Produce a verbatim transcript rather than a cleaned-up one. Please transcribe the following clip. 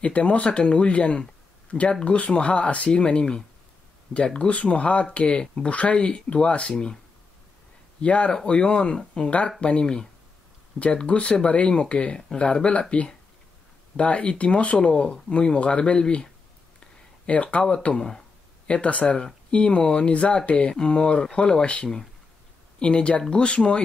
Ite mosatan uljan jat gusmo ha asir manimi. Jat gusmo ha ke bushai duasimi. Yar oyon gark manimi. Jat guse bareimo ke garbel api. Da itimosolo muimo garbel bi. Er qawatomo. Etasar imo nizate mor holawashimi. Ine jat gusmo.